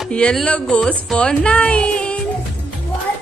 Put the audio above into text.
Yellow goes for 9.